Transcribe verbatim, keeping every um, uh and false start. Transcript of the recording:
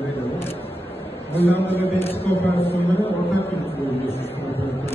Hollanda ve Belçika operasyonları ortak yürütülüyor biliyorsunuz tur operatörleri.